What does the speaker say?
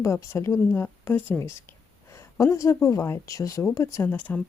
Абсолютно без мізків. Вони забувають, що зуби – це насамперед.